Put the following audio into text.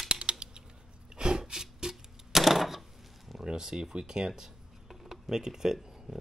We're going to see if we can't make it fit.